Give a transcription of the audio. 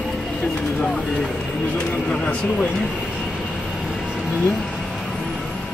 Il nous en assez loin, hein.